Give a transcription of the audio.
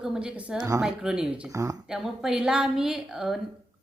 म्हणजे कसं मायक्रो नियोजन. त्यामुळे पहिला आम्ही.